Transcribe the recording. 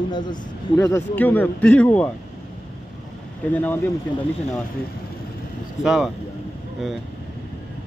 Unaweza sikia umepigwa. Kenya nawaambia msiendanishe na wasee. Sawa? Eh.